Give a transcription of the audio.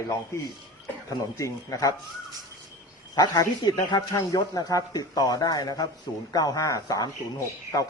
ลองที่ถนนจริงนะครับ สาขาพิจิตรนะครับ ช่างยศนะครับ ติดต่อได้นะครับ 095 306